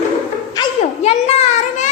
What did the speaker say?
ஐயோ, எல்லாருமே.